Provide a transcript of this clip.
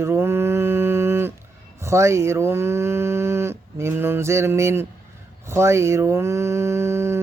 Room, খয়রুম, মিম নুন জের মিন, খয়রুম।